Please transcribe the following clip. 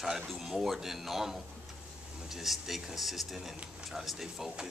Try to do more than normal. I'm gonna just stay consistent and try to stay focused.